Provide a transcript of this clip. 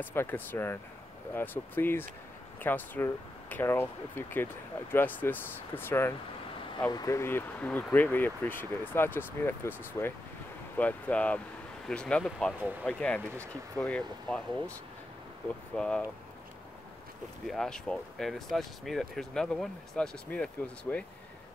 That's my concern. So please, Councillor Carroll, if you could address this concern, we would greatly appreciate it. It's not just me that feels this way, but there's another pothole. Again, they just keep filling it with potholes with the asphalt. And it's not just me that, here's another one. It's not just me that feels this way.